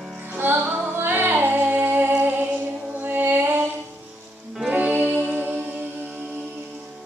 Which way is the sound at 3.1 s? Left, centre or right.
Right.